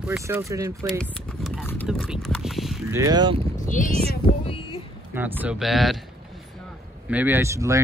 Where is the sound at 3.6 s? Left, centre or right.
Left.